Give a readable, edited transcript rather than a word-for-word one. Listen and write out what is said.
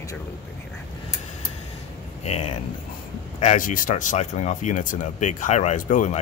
Loop in here. And as you start cycling off units in a big high-rise building.